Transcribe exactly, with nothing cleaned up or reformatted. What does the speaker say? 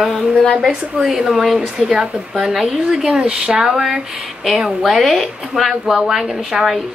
Um, then I basically in the morning just take it out the bun. I usually get in the shower and wet it. When I well when I get in the shower, I usually